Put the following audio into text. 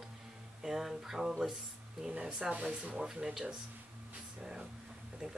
and probably, you know, sadly some orphanages. So I think